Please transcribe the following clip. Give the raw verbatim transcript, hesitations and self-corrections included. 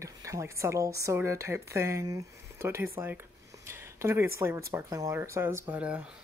Kind of like subtle soda type thing. That's what it tastes like. Technically it's flavored sparkling water, it says, but uh,